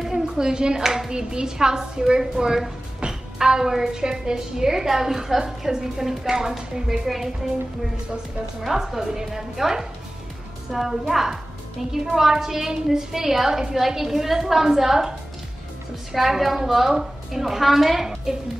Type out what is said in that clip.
Conclusion of the beach house tour for our trip this year that we took because we couldn't go on spring break or anything. We were supposed to go somewhere else, but we didn't end up going. So yeah, thank you for watching this video. If you like it, give it a thumbs up, subscribe down below, and comment if